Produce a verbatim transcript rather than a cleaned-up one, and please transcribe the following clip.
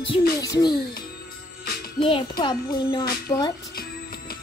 You miss me? Yeah, probably not, but.